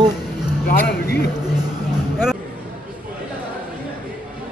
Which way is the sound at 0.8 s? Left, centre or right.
Left.